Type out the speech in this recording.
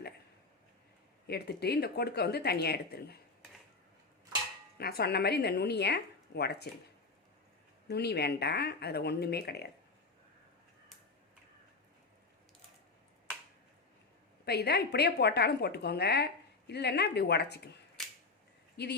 எடுத்துட்டு இந்த கொடுக்கை வந்து தனியாக எடுத்துருங்க. நான் சொன்ன மாதிரி இந்த நுனியை உடச்சிருங்க. நுனி வேண்டாம், அதில் ஒன்றுமே கிடையாது. இப்போ இதை இப்படியே போட்டாலும் போட்டுக்கோங்க, இல்லைன்னா இப்படி உடச்சிக்கோங்க. இது.